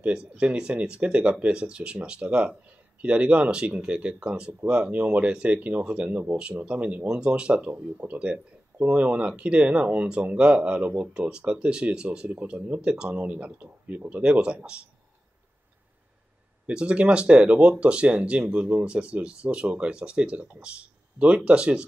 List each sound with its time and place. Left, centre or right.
0.0 s speech: centre
16.6 s speech: centre